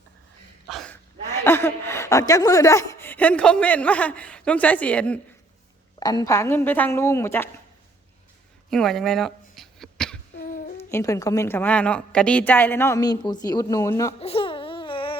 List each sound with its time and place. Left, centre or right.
0.7 s a woman's voice: centre
8.7 s throat clearing: centre
10.3 s a sound: left
10.8 s a woman's voice: centre